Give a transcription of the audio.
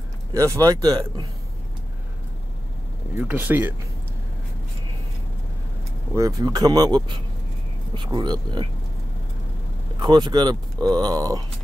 Just like that. You can see it. Where if you come up, whoops, I screwed up there. Of course, I got a